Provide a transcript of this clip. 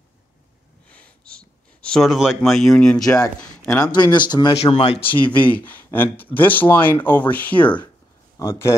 Sort of like my Union Jack. And I'm doing this to measure my TV. And this line over here, okay,